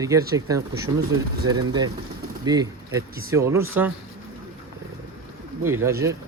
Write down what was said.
Gerçekten kuşumuz üzerinde bir etkisi olursa bu ilacı.